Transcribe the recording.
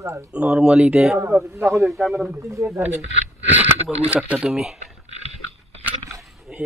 Normally ते बघू शकता तुम्ही.